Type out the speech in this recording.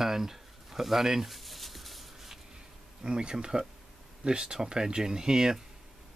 And put that in, and we can put this top edge in here.